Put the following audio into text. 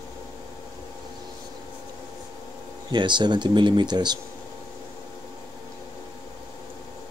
Yeah, 70 millimeters.